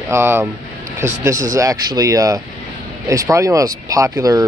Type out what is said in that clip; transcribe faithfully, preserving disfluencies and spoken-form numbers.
Um, because this is actually, uh, it's probably the most popular.